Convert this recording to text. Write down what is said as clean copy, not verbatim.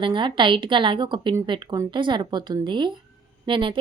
విధంగా టైట్గా లాగి ఒక పిన్ పెట్టుకుంటే సరిపోతుంది. నేనైతే.